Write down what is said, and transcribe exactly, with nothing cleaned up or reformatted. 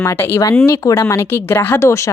ఇవన్నీ కూడా మనకి గ్రహ దోష.